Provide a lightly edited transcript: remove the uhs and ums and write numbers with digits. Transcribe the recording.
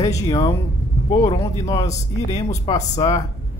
Região por onde nós iremos passar.